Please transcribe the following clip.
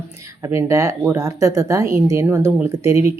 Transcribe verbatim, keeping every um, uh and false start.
அப்படின்ற ஒரு அர்த்தத்தை தான் இந்த எண் வந்து உங்களுக்கு தெரிவிக்கும்.